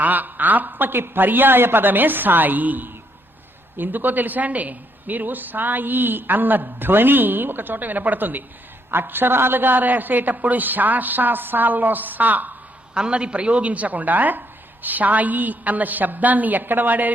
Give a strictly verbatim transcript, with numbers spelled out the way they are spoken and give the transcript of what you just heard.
ఆ ఆత్మకి పర్యాయ పదమే సాయి. ఎందుకో తెలుసా అండి? మీరు సాయి అన్న ధ్వని ఒక చోట వినపడుతుంది. అక్షరాలుగా రాసేటప్పుడు షా షా సాల్లో సా అన్నది ప్రయోగించకుండా షాయి అన్న శబ్దాన్ని ఎక్కడ వాడారు?